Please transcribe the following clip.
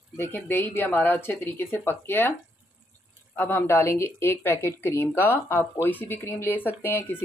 देखिए दही भी हमारा अच्छे तरीके से पक गया है। अब हम डालेंगे एक पैकेट क्रीम का। आप कोई सी भी क्रीम ले सकते हैं, किसी।